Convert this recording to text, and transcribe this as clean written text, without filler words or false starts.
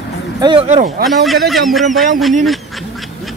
Eyo, ero, anaongelesha mrembo yangu nini?